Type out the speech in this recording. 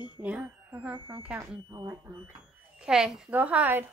Now? Uh-huh, I'm counting. All right, okay. Okay, go hide.